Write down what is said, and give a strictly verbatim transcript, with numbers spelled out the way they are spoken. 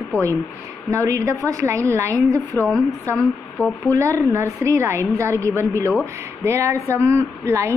Poem. Now read the first line. Lines from some popular nursery rhymes are given below. There are some lines.